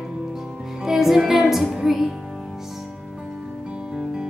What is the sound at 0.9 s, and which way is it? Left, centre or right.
Music, centre.